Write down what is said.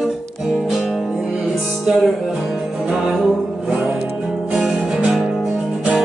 I didn't stutter a mild rhyme.